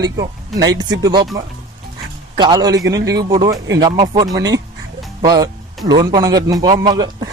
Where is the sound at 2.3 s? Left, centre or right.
Centre.